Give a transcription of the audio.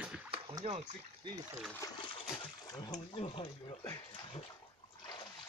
Munjung sikti saya. Munjung ayo.